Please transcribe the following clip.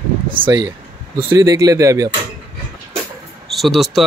सही है, दूसरी देख लेते हैं अभी अपन। सो दोस्तों।